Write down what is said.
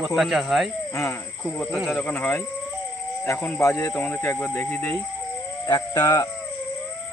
অত্যাচার হয়। হ্যাঁ, খুব অত্যাচার ওখানে হয়। এখন বাজে তোমাদেরকে একবার দেখিয়ে দেই, একটা।